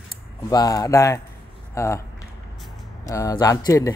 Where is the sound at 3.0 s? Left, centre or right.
Centre.